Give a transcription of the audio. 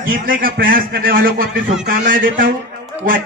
जीतने का प्रयास करने वालों को अपनी शुभकामनाएं देता हूं। वह।